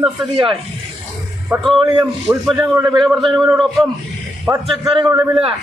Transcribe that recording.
സ്ഥിതിയായി. Petroleum ഉൽപ്പന്നങ്ങളുടെ വില വർധനവിനോടൊപ്പം പച്ചക്കറികളുടെ വില.